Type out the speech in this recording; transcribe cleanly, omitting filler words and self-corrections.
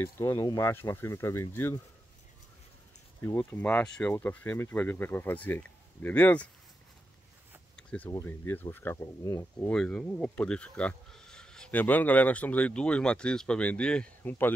Leitona, um macho, uma fêmea tá vendido. E o outro macho e a outra fêmea, a gente vai ver como é que vai fazer aí. Beleza? Não sei se eu vou vender, se eu vou ficar com alguma coisa. Não vou poder ficar. Lembrando, galera, nós temos aí duas matrizes para vender. Um par de